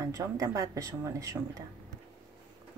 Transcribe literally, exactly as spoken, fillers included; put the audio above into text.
انجام می‌دم، بعد به شما نشون می‌دم.